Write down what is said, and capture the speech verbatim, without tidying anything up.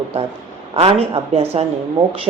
होतात आणि अभ्यासाने मोक्ष.